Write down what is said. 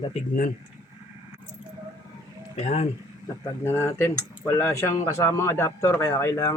Tignan. Ayan, na-plug na natin. Wala siyang kasamang adapter kaya kailangan.